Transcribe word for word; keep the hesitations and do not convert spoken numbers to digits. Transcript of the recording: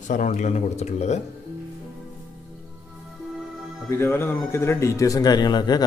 സറൗണ്ടിലാണ് കൊടുത്തിട്ടുള്ളത്. അപ്പോൾ ഇതേപോലെ നമുക്കിതിലെ ഡീറ്റെയിൽസും കാര്യങ്ങളൊക്കെ.